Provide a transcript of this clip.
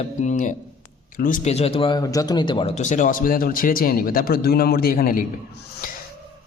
Loose page হয়, তোমরা যত নিতে পারো, তো সেটা অসুবিধা নেই, তোমরা ছিঁড়ে ছিঁড়ে লিখবে। তারপরে 2 নম্বর দিয়ে এখানে লিখবে।